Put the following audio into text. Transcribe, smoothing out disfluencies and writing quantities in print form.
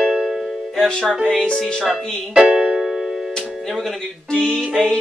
F sharp, A, C sharp, E. And then we're going to go D, A,